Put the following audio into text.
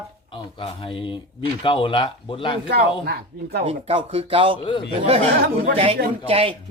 เอาก็ให้วิ่งเก้าละบนล่างคือเก้า นั่นวิ่งเก้า วิ่งเก้าคือเก้า เออ เฮ้ยอุ่นใจอุ่นใจ